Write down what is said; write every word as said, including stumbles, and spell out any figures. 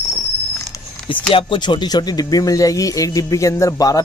इसकी आपको छोटी छोटी डिब्बी मिल जाएगी। एक डिब्बी के अंदर बारह।